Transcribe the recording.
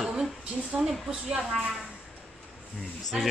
我们平时充电不需要它呀。嗯，时间。